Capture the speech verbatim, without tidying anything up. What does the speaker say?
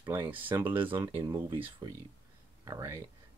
Explain symbolism in movies for you. All right.